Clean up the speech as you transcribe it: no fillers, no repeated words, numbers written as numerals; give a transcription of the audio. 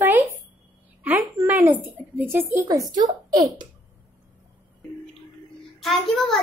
5 and minus the 1, which is equals to 8. Thank you for watching.